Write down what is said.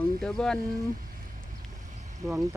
วงตะวัน ดวงต